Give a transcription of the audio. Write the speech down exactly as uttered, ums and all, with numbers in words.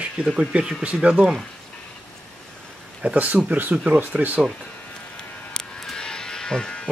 Такой перчик у себя дома. Это супер-супер острый сорт. Он.